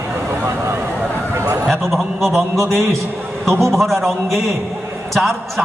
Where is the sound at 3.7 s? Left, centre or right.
Centre.